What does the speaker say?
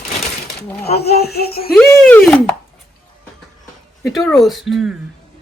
এইটো রোস্ট।